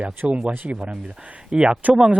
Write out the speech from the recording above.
약초 공부하시기 바랍니다. 이 약초 방송.